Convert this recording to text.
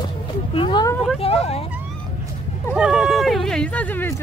얼마나 보고 싶어. 유미야 인사 좀 해줘.